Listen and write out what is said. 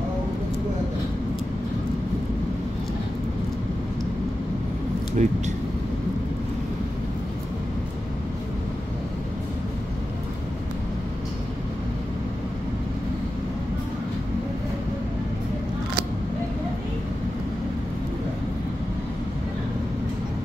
Wait.